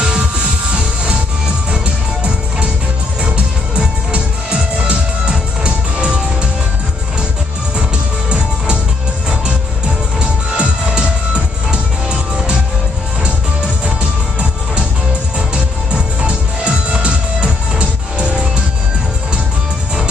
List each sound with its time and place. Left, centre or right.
0.0 s music: centre
3.2 s music: right
10.5 s music: centre
15.3 s music: right